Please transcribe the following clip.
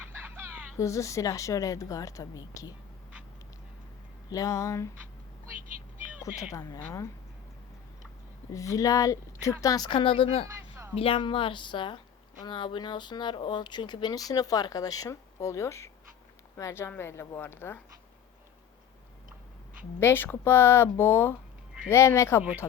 Hızlı silahşör Edgar tabii ki. Leon. Kurt Adam Leon. Zülal Türk Dans kanalını bilen varsa ona abone olsunlar. O çünkü benim sınıf arkadaşım oluyor. Mercan Bey'le bu arada. 5 kupa Bo ve Mecha Bo tabii.